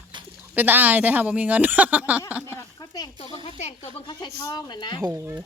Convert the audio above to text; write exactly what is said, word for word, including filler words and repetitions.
เป็นตาอายแต่หาบ่มีเงิน เขาแต่งตัวเบิ่งเขาแต่งตัวเบิ่งเขาใช้ทองน่ะนะ โอ้โห